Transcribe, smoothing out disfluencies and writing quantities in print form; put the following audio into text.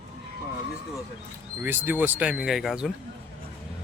20 दिवस आहे. 20 दिवस टायमिंग आहे का अजून?